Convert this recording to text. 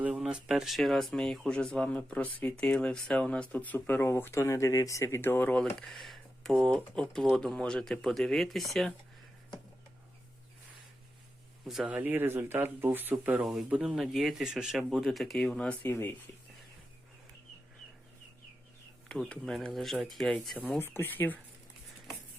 У нас перший раз ми їх уже з вами просвітили. Все у нас тут суперово. Хто не дивився відеоролик по оплоду, можете подивитися. Взагалі результат був суперовий. Будемо надіятися, що ще буде такий у нас і вихід. Тут у мене лежать яйця мускусів.